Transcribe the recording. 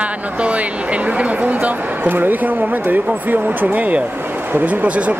Anotó el último punto. Como lo dije en un momento, yo confío mucho en ella, porque es un proceso.